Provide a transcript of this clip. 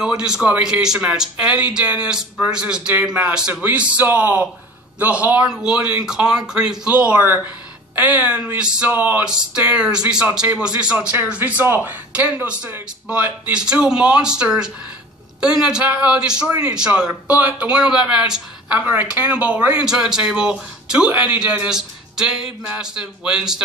No disqualification match. Eddie Dennis versus Dave Mastiff. We saw the hard wooden concrete floor, and we saw stairs, we saw tables, we saw chairs, we saw candlesticks, but these two monsters then attack, destroying each other. But the winner of that match, after a cannonball right into the table to Eddie Dennis, Dave Mastiff wins the